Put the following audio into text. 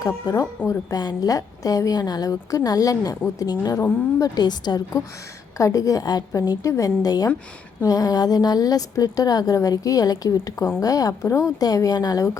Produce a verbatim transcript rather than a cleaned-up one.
அப்புறம் ஒரு பேனில் தேவையான அளவுக்கு நல்லெண்ணெய் ஊற்றுனிங்கன்னா ரொம்ப டேஸ்ட்டாக இருக்கும். கடுகு ஆட் பண்ணிவிட்டு வெந்தயம், அது நல்லா ஸ்ப்ளிட்டர் ஆகிற வரைக்கும் இலக்கி விட்டுக்கோங்க. அப்புறம் தேவையான அளவுக்கு.